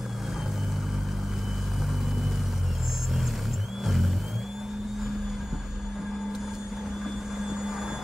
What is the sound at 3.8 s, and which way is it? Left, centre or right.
Music, centre.